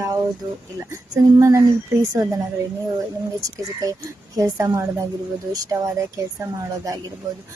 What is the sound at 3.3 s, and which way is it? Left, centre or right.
Speech, right.